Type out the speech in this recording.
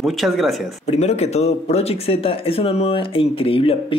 Muchas gracias. Primero que todo, Project Z es una nueva e increíble